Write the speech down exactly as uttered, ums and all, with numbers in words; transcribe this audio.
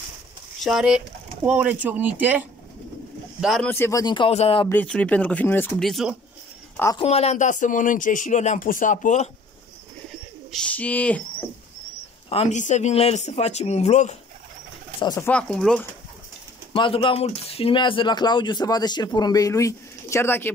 Și are ouăle ciocnite, dar nu se văd din cauza blițului, pentru că filmez cu blițul. Acum le-am dat să mănânce și lor le-am pus apă. Și am zis să vin la el să facem un vlog, sau să fac un vlog. M-ați rugat mult, filmează la Claudiu să vadă și el porumbeii lui, chiar dacă e